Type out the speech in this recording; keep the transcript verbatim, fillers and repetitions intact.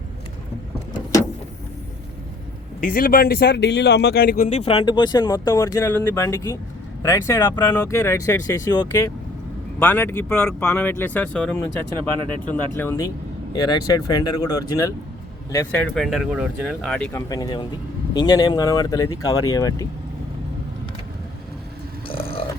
Diesel బండి sir, ఢిల్లీలో అమ్మకానికి ఉంది. ఫ్రంట్ పొజిషన్ మొత్తం ఒరిజినల్ ఉంది బండికి. Right side apron okay, right side chassis okay. బానట్కి ఇప్పటివరకు పాన పెట్టలేదు సార్. షోరూమ్ నుంచి వచ్చిన బానట్ ఎట్లుంది అట్లే ఉంది. ఈ right side fender కూడా original, left side fender కూడా ఒరిజినల్, ఆడి కంపెనీదే ఉంది. ఇంజన్ ఏం కనబడతలేదు కవర్ చేయబట్టి.